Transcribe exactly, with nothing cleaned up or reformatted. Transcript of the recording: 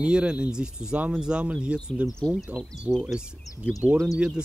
In sich zusammensammeln, hier zu dem Punkt, wo es geboren wird, das.